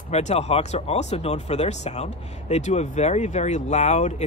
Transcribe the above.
Red-tailed hawks are also known for their sound. They do a very, very loud